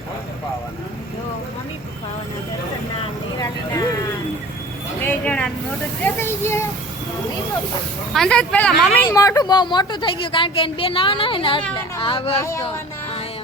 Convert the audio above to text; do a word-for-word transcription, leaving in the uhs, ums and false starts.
જો mummy papa આવવાના, દર્શનના, નિરાલીના, બે જણા મોટું છે થઈ ગયું મમ્મી પપ્પા. અંદર પેલા મમ્મી મોટું બહુ મોટું થઈ ગયું, કારણ કે એને બે નાના હે ને એટલે. હા, બસ. હા, એમ.